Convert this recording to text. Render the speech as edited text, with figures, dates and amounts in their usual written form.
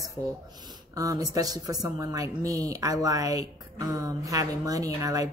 Especially for someone like me. I like having money and I like